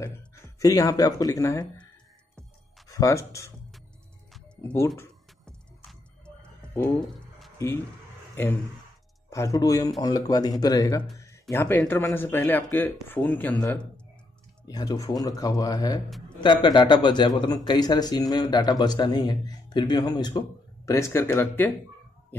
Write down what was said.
फिर यहाँ पे आपको लिखना है fast boot OEM। Fast boot OEM unlock के बाद यहीं पर रहेगा। यहाँ पे एंटर मारने से पहले आपके फ़ोन के अंदर यहाँ जो फ़ोन रखा हुआ है तो आपका डाटा बच जाए, मतलब कई सारे सीन में डाटा बचता नहीं है, फिर भी हम इसको प्रेस करके रख के।